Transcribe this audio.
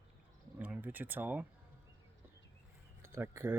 Wiecie co? Tak.